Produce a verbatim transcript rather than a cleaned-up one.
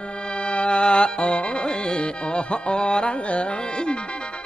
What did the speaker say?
โอ้ยโอ้โอ้รังเอ๋ย